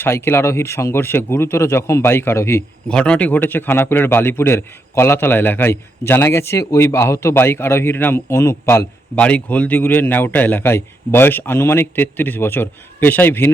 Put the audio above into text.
Cycle আরোহীর সংঘর্ষে গুরুতর জখম বাইক আরোহী। ঘটনাটি ঘটেছে খানাকুলের বালিপুরের কলাতলা এলাকায়। জানা গেছে, ওই আহত বাইক আরোহীর নাম অনুপ পাল, বাড়ি ঘোলদিগুড়ের ন্যাওটা এলাকায়, বয়স আনুমানিক 33 বছর, পেশায় ভিন।